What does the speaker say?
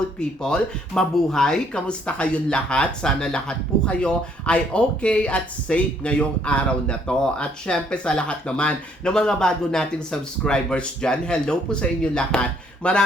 People, mabuhay! Kamusta kayong lahat? Sana lahat po kayo ay okay at safe ngayong araw na to. At syempre sa lahat naman ng mga bago nating subscribers dyan, hello po sa inyo lahat. Maraming